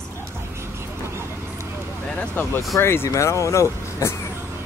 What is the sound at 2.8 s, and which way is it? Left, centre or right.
Speech, left.